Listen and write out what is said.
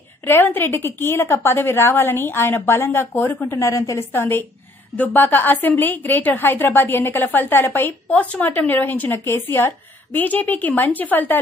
రేవంత్ రెడ్డికి కీలక పదవి రావాలని ఆయన బలంగా కోరుకుంటున్నారని తెలుస్తోంది. దుబ్బాక అసెంబ్లీ, గ్రేటర్ హైదరాబాద్ ఎన్నికల ఫలితాలపై పోస్టుమార్టం నిర్వహించిన కేసీఆర్ బీజేపీకి మంచి ఫలితాలు.